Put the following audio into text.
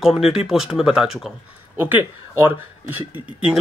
Community post में बता चुका हूँ। ओके, और।